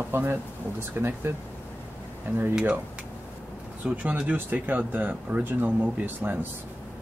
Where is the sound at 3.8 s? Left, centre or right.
Right.